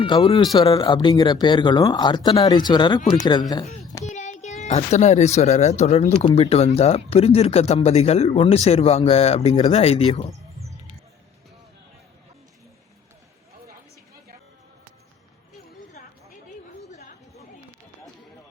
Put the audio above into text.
கௌரீஸ்வரர் அப்படிங்கிற பெயர்களும் அர்த்தநாரீஸ்வரரை குறிக்கிறது தான். அர்த்தநாரீஸ்வரரை தொடர்ந்து கும்பிட்டு வந்தால் பிரிஞ்சிருக்க தம்பதிகள் ஒன்று சேருவாங்க அப்படிங்கிறது ஐதீகம்.